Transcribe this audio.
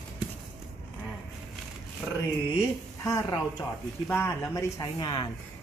หรือถ้าเราจอดอยู่ที่บ้านแล้วไม่ได้ใช้งาน